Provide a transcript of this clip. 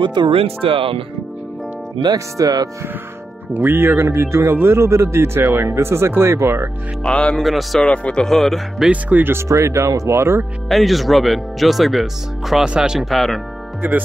With the rinse down, next step, we are gonna be doing a little bit of detailing. This is a Gleybar. I'm gonna start off with the hood. Basically just spray it down with water and you just rub it, just like this, cross-hatching pattern.